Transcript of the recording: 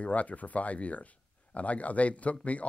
We were out there for 5 years. And they took me